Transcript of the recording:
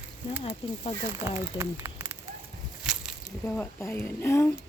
Ng ating pag-garden. Gawa tayo ng